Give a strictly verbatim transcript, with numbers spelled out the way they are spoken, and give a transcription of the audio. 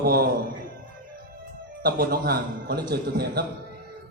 ตำบลหนองหานขอเรียนเชิญตัวแทนครับ